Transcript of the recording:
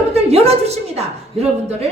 여러분들 열어주십니다. 여러분들을.